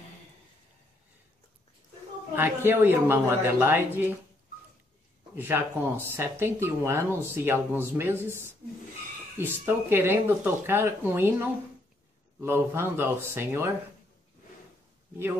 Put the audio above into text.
Aqui é o irmão Adelaide, já com 71 anos e alguns meses. Estou querendo tocar um hino louvando ao Senhor. E eu